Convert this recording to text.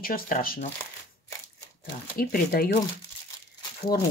Ничего страшного. Так, и придаем форму.